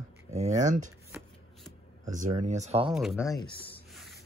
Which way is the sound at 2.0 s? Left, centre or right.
Right.